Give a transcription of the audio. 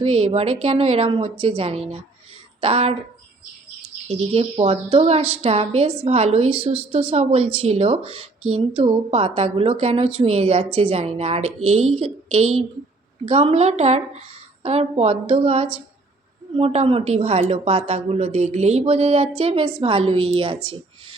এবারে কেন এরম হচ্ছে জানি না। তার এদিকে পদ্ম গাছটা বেশ ভালোই সুস্থ সবল ছিল, কিন্তু পাতাগুলো কেন চুঁয়ে যাচ্ছে জানি না। আর এই গামলাটার আর পদ্ম গাছ মোটামুটি ভালো, পাতাগুলো দেখলেই বোঝা যাচ্ছে বেশ ভালোই আছে।